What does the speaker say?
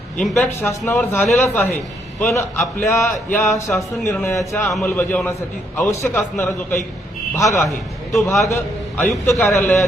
Impact शासनावर झालेलाच आहे, पण आपल्या या शासन निर्णयाच्या अंमलबजावण्यासाठी आवश्यक असणारा जो काही भाग आहे तो भाग आयुक्त कार्यालयाच्या.